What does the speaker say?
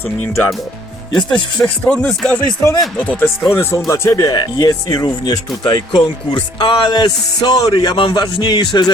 Ninjago. Jesteś wszechstronny z każdej strony? No to te strony są dla ciebie. Jest i również tutaj konkurs, ale sorry, ja mam ważniejsze rzeczy.